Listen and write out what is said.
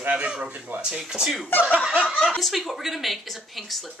Have a broken glass. Take two. This week what we're going to make is a pink slipper.